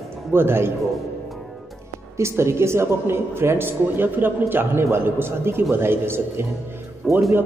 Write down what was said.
बधाई हो। इस तरीके से आप अपने फ्रेंड्स को या फिर अपने चाहने वाले को शादी की बधाई दे सकते हैं। और भी आप।